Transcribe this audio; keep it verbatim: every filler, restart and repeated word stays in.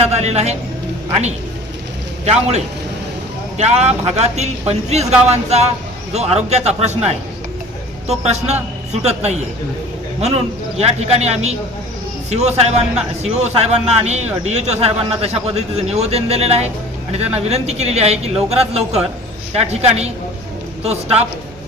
आलेला आहे आणि त्यामुळे त्या भागातील पंचवीस गावांचा जो आरोग्याचा प्रश्न आहे तो प्रश्न सुटत नाही आहे. म्हणून या ठिकाणी आम्ही सी ओ साहेबांना सी ओ साहेबांना आणि D H O साहेबांना तशा पद्धतीचं निवेदन दिलेलं आहे आणि त्यांना विनंती केलेली आहे की लवकरात लवकर त्या ठिकाणी तो स्टाफ.